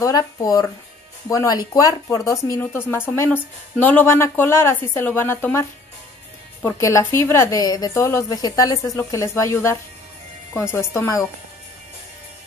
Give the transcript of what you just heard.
A licuar por 2 minutos más o menos. No lo van a colar, así se lo van a tomar, porque la fibra de todos los vegetales es lo que les va a ayudar con su estómago.